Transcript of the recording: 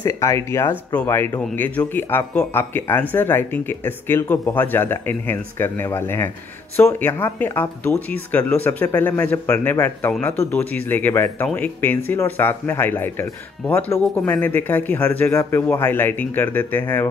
से ideas provide होंगे जो कि आपको आपके आंसर राइटिंग के स्किल को बहुत ज़्यादा इन्हेंस करने वाले हैं। सो यहाँ पे आप दो चीज़ कर लो। सबसे पहले मैं जब पढ़ने बैठता हूँ ना तो दो चीज़ लेके बैठता हूँ, एक पेंसिल और साथ में हाइलाइटर। बहुत लोगों को मैंने देखा है कि हर जगह पे वो हाईलाइटिंग कर देते हैं।